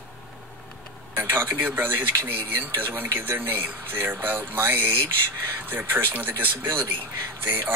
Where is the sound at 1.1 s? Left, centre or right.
Right.